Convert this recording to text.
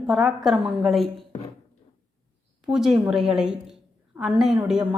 பராக்கிரமங்களை, பூஜை முறைகளை, அன்னையினுடைய.